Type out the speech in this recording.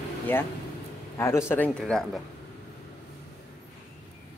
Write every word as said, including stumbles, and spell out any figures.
Ya, harus sering gerak, Mbah.